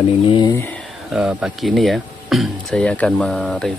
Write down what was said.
Ini pagi ini ya, saya akan mereview.